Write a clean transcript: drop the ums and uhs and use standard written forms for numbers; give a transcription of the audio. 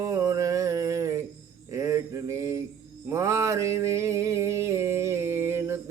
રે, એટલી મારી.